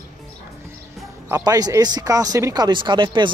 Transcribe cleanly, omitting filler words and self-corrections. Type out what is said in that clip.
Rapaz, esse carro, sem brincadeira, esse carro deve pesar.